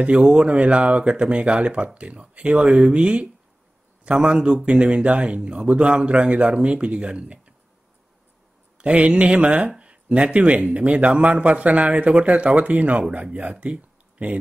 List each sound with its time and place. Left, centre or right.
0.0 s speech: right
8.7 s speech: right